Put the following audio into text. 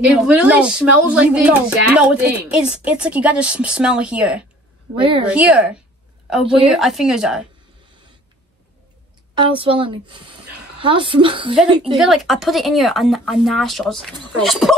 It literally smells like the exact thing. It's like you got to smell here. Where? Here. Oh, where your fingers are. I don't smell anything. I don't smell You gotta like, I put it in your nostrils.